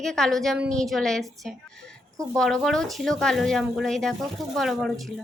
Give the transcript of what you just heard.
কালো জাম নিয়ে চলে এসছে। খুব বড় বড় ছিল কালো জামগুলো, এই দেখো খুব বড় বড় ছিল।